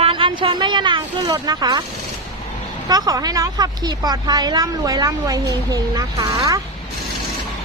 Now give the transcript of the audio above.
การอัญเชิญแม่ย่านางขึ้นรถนะคะ ก็ขอให้น้องขับขี่ปลอดภัยร่ำรวยร่ำรวยเฮงๆนะคะ